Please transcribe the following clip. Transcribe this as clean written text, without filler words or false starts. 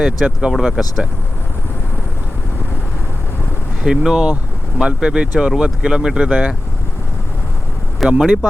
ಎಚ್ಚೆತ್ಕೊಬಿಡ್ಬೇಕಷ್ಟೆ. ಇನ್ನೂ Malpe beach 60 kilometre ಇದೆ. ಈಗ ಮಣಿಪಾಲ್.